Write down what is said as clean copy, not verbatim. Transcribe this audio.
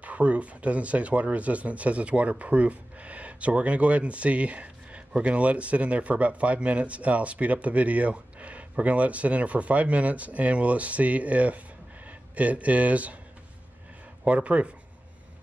Proof. It doesn't say it's water resistant, it says it's waterproof. So we're going to go ahead and see. We're going to let it sit in there for about 5 minutes. I'll speed up the video. We're going to let it sit in there for 5 minutes and we'll see if it is waterproof.